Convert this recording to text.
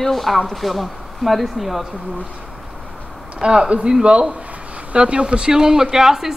Aan te kunnen, maar is niet uitgevoerd. We zien wel dat die op verschillende locaties.